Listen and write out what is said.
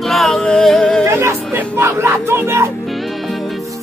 Ke lespri pa w la tonbe.